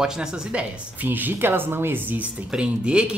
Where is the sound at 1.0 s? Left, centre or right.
Right.